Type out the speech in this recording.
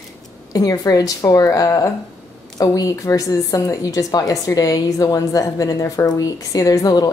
In your fridge for a week versus some that you just bought yesterday. Use the ones that have been in there for a week. See, there's the little